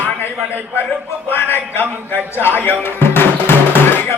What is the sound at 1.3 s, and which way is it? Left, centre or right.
Speech, left.